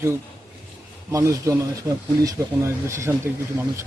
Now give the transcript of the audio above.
কিছু মানুষজন, অনেক সময় পুলিশ বা কোনো অ্যাডমিনিস্ট্রেশন থেকে কিছু মানুষ।